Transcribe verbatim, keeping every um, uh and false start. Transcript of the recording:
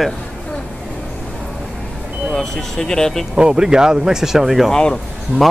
Eu assisto você direto, hein? Oh, obrigado. Como é que você chama, amigão? Mauro. Mauro.